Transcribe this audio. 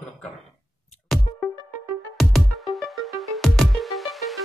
Кнопка.